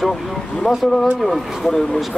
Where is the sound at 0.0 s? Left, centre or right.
Centre.